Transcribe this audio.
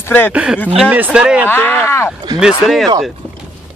Misreti, Misreti.